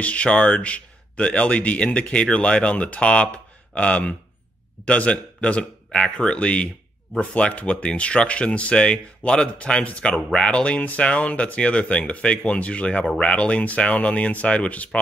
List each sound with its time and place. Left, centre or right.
0.0 s speech: left